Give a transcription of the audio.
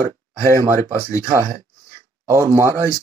है हमारे पास लिखा है और मारा इस।